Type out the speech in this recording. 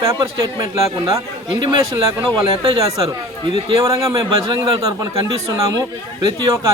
Paper statement లేకుండా, intimation లేకుండా వాళ్ళు ఎట్లా చేస్తారు? ఇది తీవ్రంగా మేము బజరంగ్ దళ తరఫున ఖండిస్తున్నాము. ప్రతి ఒక్క